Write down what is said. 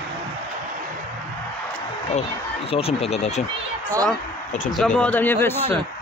O, i co, o czym to gadacie? Co? O czym to gadacie? Że był ode mnie wyższy.